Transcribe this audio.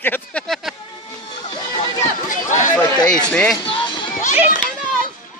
Vagy te is, mi?